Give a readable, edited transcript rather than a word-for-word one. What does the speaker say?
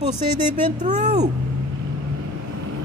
Say they've been through.